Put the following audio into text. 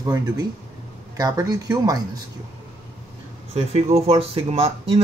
Going to be capital Q minus Q. So if we go for sigma inner